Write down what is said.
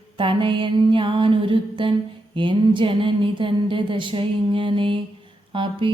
തനയൻ ഞാനൊരുത്തൻ N ജനനി തന്റെ ദശ ഇങ്ങനെ. അപി.